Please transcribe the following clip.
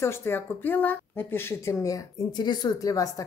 Все, что я купила, напишите мне, интересует ли вас.